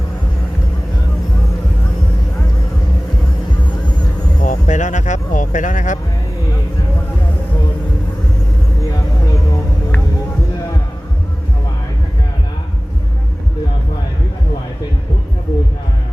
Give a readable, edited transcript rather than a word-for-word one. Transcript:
ออกไปแล้วนะครับ ออกไปแล้วนะครับ ให้นักท่องเที่ยวทุกคน เตรียมประนมมือเพื่อ ถวายสักการะ เรือไฟเพื่อถวายเป็นพุทธบูชา